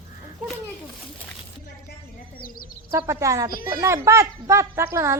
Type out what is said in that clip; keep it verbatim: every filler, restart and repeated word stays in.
कुठून येत होती? चपात्या आणा आता. नाही, भात भात टाकला ना.